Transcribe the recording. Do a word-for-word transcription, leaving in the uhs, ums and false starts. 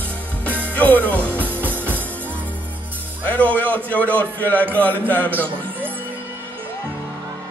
You know. I know we out here without fear like all the time, you know, man.